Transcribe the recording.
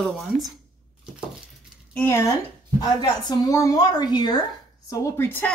Other ones. And I've got some warm water here, so we'll pretend.